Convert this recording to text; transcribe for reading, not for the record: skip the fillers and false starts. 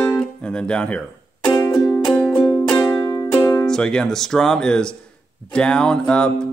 And then down here. So again, the strum is down, up,